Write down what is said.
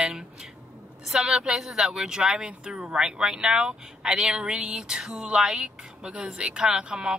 And some of the places that we're driving through right now, I didn't really too like because it kind of come off.